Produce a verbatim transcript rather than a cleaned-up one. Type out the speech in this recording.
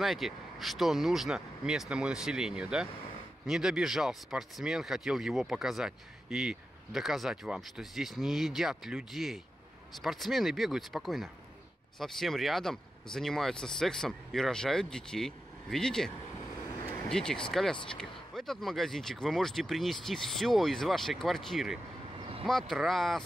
Знаете, что нужно местному населению, да? Не добежал спортсмен, хотел его показать и доказать вам, что здесь не едят людей. Спортсмены бегают спокойно. Совсем рядом занимаются сексом и рожают детей. Видите? Дети с колясочки. В этот магазинчик вы можете принести все из вашей квартиры. Матрас.